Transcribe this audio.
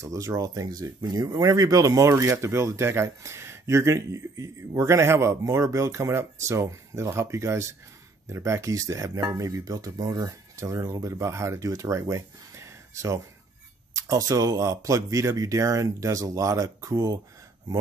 So those are all things that whenever you build a motor, you have to build a deck. We're gonna have a motor build coming up, so it'll help you guys that are back east that have never maybe built a motor to learn a little bit about how to do it the right way. So also plug VW Darren does a lot of cool